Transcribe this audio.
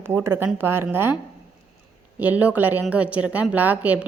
போட்டிருக்கேன்னு பாருங்கள். Yellow colour எங்கே வச்சுருக்கேன், பிளாக் எப்படி.